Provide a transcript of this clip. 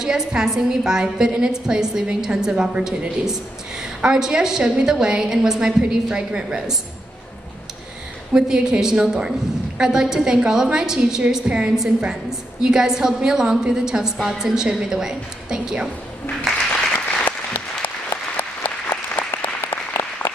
RGS passing me by, but in its place leaving tons of opportunities. RGS showed me the way and was my pretty fragrant rose, with the occasional thorn. I'd like to thank all of my teachers, parents, and friends. You guys helped me along through the tough spots and showed me the way. Thank you.